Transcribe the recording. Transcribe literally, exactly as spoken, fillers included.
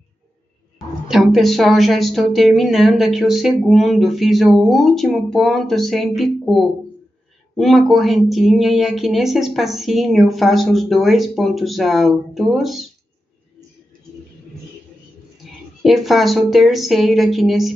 Então, pessoal, já estou terminando aqui o segundo, fiz o último ponto sem picô. Uma correntinha e aqui nesse espacinho eu faço os dois pontos altos. E faço o terceiro aqui nesse.